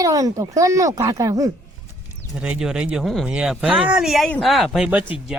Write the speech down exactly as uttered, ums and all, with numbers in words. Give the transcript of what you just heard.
તો ફોન નો કાકા હું. રહીજો રહીજો, હું હે ભાઈ. ખાલી આવ્યું. હા ભાઈ, બચી ગયા.